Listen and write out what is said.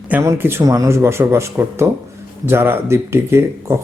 এমন কিছু মানুষ বসবাস করত যারা দ্বীপটিকে।